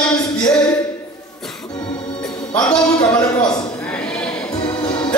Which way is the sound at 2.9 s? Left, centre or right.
Centre.